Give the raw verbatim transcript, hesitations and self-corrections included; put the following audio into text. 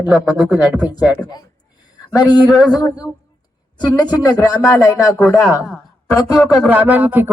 లో ముందుకు నడిపించాడు. మరి ఈ రోజు చిన్న చిన్న గ్రామాలైనా కూడా ప్రతి ఒక్క గ్రామానికి.